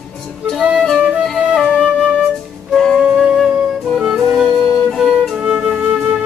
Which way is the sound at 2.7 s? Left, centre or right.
Centre.